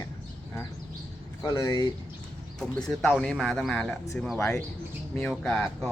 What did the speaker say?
นะ ก็เลย ผมไปซื้อเต้านี้มาตั้งนานแล้วซื้อมาไว้ มีโอกาสก็